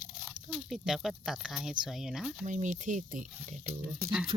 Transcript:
พี่แต๋วก็ตัดขาเห็ดสวยอยู่นะ ไม่มีที่ติ เดี๋ยวดู